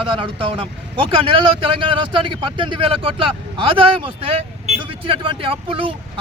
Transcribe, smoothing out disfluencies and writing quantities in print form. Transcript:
అని అడుగుతా ఉన్నాం. ఒక నెలలో తెలంగాణ రాష్ట్రానికి 18,000 కోట్ల ఆదాయం వస్తే నువ్వు ఇచ్చినటువంటి అప్పులు,